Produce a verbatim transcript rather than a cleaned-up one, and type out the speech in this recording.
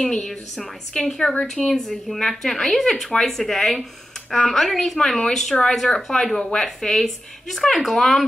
Me use this in my skincare routines as a humectant. I use it twice a day. Um, underneath my moisturizer, applied to a wet face. It just kind of gloms.